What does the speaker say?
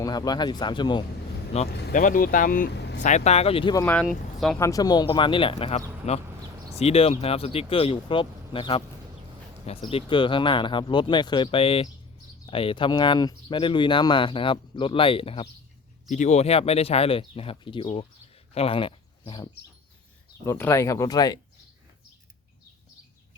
นะครับ153 ชั่วโมงเนาะแต่ว่าดูตามสายตาก็อยู่ที่ประมาณ 2,000 ชั่วโมงประมาณนี้แหละนะครับเนาะ สีเดิมนะครับสติกเกอร์อยู่ครบนะครับ เนี่ยสติกเกอร์ข้างหน้านะครับรถไม่เคยไป ทำงานไม่ได้ลุยน้ำมานะครับรถไล่นะครับ PTO แทบไม่ได้ใช้เลยนะครับ PTO ข้างหลังเนี่ยนะครับ รถไร่ครับรถไร่